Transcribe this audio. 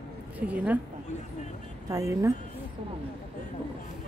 Sige na. Tayo na.